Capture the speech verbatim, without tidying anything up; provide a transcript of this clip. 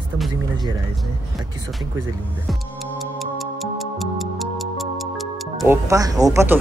Estamos em Minas Gerais, né? Aqui só tem coisa linda. Opa, opa, tô